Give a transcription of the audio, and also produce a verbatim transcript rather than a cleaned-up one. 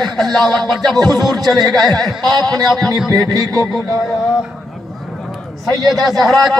अल्लाह अकबर। जब हुजूर चले गए, आपने अपनी बेटी को बुलाया, सैयदा ज़हरा को।